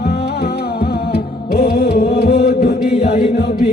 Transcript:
ও দুনিয়ায় নবী।